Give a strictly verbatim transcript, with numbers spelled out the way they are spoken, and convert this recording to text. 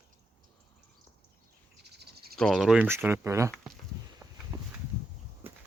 Dağlar oymuşlar hep böyle.